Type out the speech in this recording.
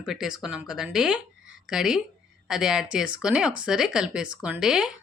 పెట్టేసుకున్నాం కదండి కడి, అది యాడ్ చేసుకొని ఒకసారి కలిపేసుకోండి.